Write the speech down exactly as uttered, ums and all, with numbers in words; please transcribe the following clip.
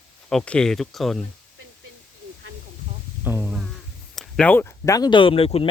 โอเคทุกคน เป็นเป็นกิ่งพันธุ์ของเขา อ๋อ แล้วดั้งเดิมเลยคุณแม่